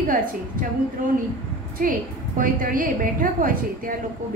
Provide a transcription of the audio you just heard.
ઘર છે. ચબૂતરો નીચે ભોંયતળિયે બેઠક હોય છે, ત્યાં લોકો.